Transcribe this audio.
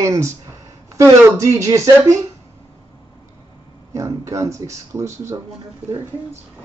Phil DiGiuseppe. Young Guns exclusives of 100 for the Hurricanes.